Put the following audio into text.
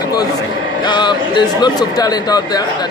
Because there's lots of talent out there that